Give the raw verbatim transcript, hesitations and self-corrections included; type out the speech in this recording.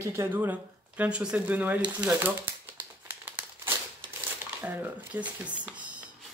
Cadeau là. Plein de chaussettes de Noël et tout, j'adore. Alors, qu'est-ce que c'est?